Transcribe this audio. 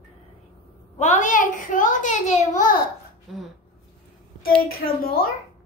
Mommy, I curled it, it look. Do I curl more?